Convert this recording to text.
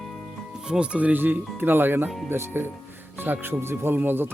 সমস্ত জিনিসই কেনা লাগে না, দেশে শাক সবজি ফলমূল যত।